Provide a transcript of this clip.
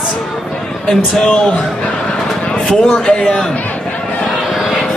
Until 4 a.m.